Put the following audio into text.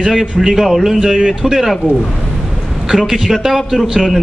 제작의 분리가 언론 자유의 토대라고 그렇게 귀가 따갑도록 들었는데.